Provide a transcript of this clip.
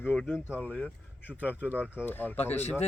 Gördüğün tarlayı şu traktörün arkalığıyla. Bakın şimdi.